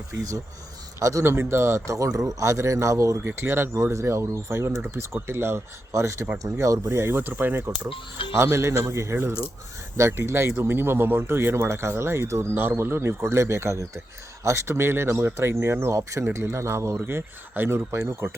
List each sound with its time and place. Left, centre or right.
0.9 s a man's voice: right
1.2 s speech: right
3.2 s speech: right
8.3 s speech: right
12.5 s speech: right